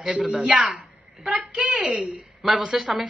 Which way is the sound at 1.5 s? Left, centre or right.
Right.